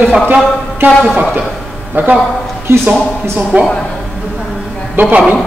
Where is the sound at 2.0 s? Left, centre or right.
Right.